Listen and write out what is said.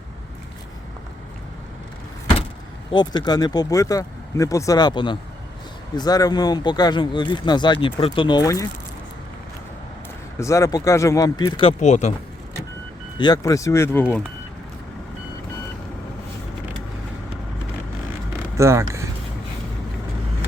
Оптика не побита, не поцарапана. І зараз ми вам покажемо вікна задні притоновані. Зараз покажемо вам під капотом, як працює двигун. Так.